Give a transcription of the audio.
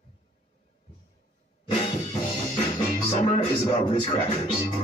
Summer is about Ritz crackers.